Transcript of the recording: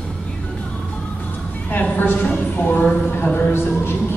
And first trip for Heather's GQ.